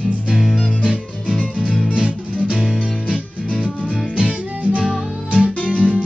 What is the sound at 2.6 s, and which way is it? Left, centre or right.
Music, left.